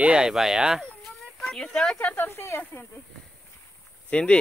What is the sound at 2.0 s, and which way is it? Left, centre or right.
Speech, left.